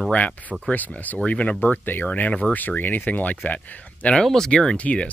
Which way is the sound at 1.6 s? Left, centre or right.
Left.